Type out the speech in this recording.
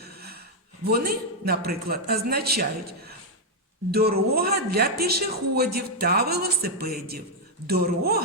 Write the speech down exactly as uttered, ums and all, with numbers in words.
Вони, наприклад, означають дорога для пішоходів та велосипедів, дорога.